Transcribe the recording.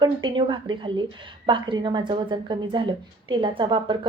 Continue भाकरी खाल्ली. भाकरीनं माझं वजन कमी झालं. तेलाचा वापर.